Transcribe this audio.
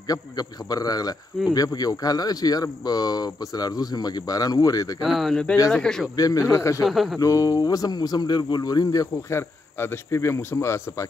ګپ ګپ خبر راغله، خو بیا پکې یو کال راغی چې یار په سلارزو سیمه کې باران وورېده که نه، نو بیا زړه ښه شو. بیا مې زړه ښه شو. نو اوس هم موسم ډېر ګلورین دی، خو خیر د شپې بیا موسم صفا.